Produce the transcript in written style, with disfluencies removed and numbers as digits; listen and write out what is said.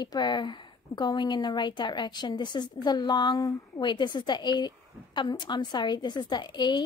Paper going in the right direction. This is the long, wait, this is the A, I'm sorry, this is the A.